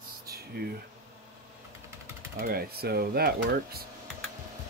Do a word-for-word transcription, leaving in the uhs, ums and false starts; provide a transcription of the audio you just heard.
Two. Okay, so that works.